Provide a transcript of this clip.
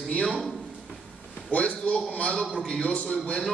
Mío? ¿O es tu ojo malo porque yo soy bueno?